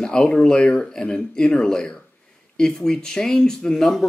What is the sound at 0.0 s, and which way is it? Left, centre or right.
Speech, centre.